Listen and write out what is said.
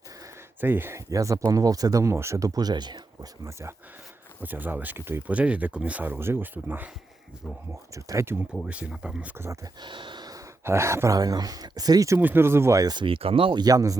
Це я запланував це давно, ще до пожежі. Ось вона оця залишки тої пожежі, де комісар жив, ось тут на другому чи третьому поверсі, напевно сказати. Правильно. Сергій чомусь не розвиває свій канал, я не знаю.